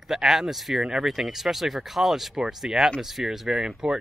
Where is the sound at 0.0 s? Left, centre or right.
Centre.